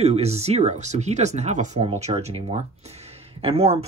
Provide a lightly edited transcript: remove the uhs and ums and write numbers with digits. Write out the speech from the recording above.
Is 0, so he doesn't have a formal charge anymore. And more